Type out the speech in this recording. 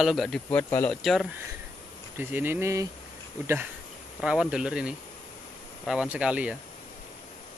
Kalau nggak dibuat balok cor di sini nih udah rawan dulur, ini rawan sekali ya.